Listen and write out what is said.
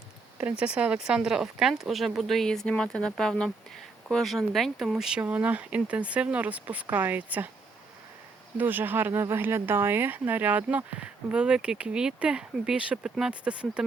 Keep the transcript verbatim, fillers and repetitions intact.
Принцеса Олександра of Kent, уже буду її знімати, напевно, кожен день, тому що вона інтенсивно розпускається. Дуже гарно виглядає, нарядно. Великі квіти, більше п'ятнадцяти сантиметрів.